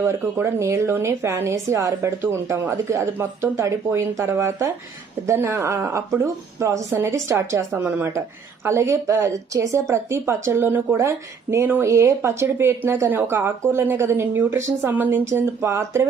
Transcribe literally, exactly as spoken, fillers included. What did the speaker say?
వరకు కూడా నీళ్ళలోనే ఫ్యాన్ వేసి ఆరబెడుతూ ఉంటాము. అది అది మొత్తం తడిపోయిన తర్వాత దాన్ని అప్పుడు ప్రాసెస్ అనేది స్టార్ట్ చేస్తాం అనమాట. అలాగే చేసే ప్రతి పచ్చడిలోనూ కూడా నేను ఏ పచ్చడి పెట్టినా కానీ ఒక ఆకుకూరలోనే కదా, నేను న్యూట్రిషన్ సంబంధించిన మాత్రమే.